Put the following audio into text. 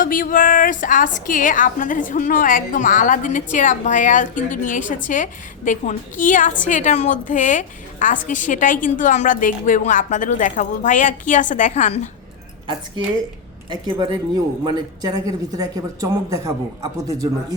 Viewers, আজকে আপনাদের জন্য একদম আলাদিনের চেরাগ ভাইয়া কিন্তু নিয়ে এসেছে। দেখুন কি আছে এটার মধ্যে, আজকে সেটাই কিন্তু আমরা দেখবো এবং আপনাদেরও দেখাবো। ভাইয়া কি আছে দেখান। আজকে একেবারে নিউ, মানে চেরাগের ভিতরে একেবারে চমক দেখাবো আপুদের জন্য।